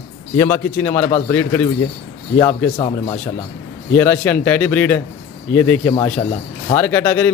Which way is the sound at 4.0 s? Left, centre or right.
Centre.